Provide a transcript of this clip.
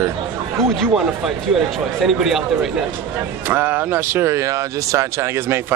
Who would you want to fight if you had a choice? Anybody out there right now? I'm not sure, you know, I'm just trying to get as many fights.